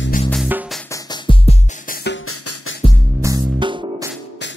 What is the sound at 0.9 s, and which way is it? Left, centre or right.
Music, centre.